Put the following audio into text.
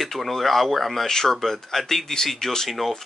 To another hour, I'm not sure, but I think this is just enough.